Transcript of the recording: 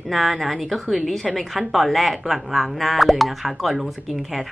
หน้านะอันนี้ก็คือลิลลี่ใช้เป็นขั้นตอนแรกหลังล้างหน้าเลยนะคะ ก่อนลงสกินแคร์